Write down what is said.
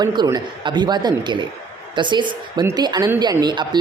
करून अभिवादन केले. तसेच भंते आनंद यांनी आपल्या.